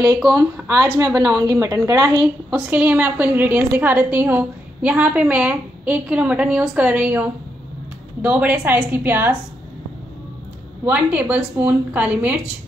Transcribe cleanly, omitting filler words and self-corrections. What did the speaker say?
वालेकुम। आज मैं बनाऊंगी मटन कढ़ाई। उसके लिए मैं आपको इंग्रेडिएंट्स दिखा देती हूँ। यहाँ पे मैं 1 kilo mutton use कर रही हूँ, 2 बड़े साइज़ की प्याज, 1 टेबलस्पून काली मिर्च।